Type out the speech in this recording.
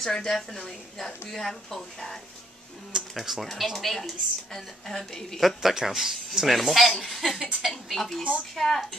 Are definitely, yeah, we have a polecat. Excellent. And babies. And a baby. That counts. It's an animal. 10 babies. A polecat.